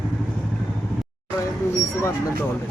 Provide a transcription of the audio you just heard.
കുറേ മൂവീസ് വന്നിട്ടുണ്ട് ഓൾറെഡി.